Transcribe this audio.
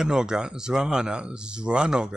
Noga, złamana, zła noga.